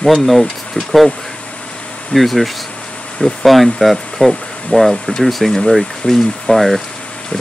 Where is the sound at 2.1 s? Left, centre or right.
Centre.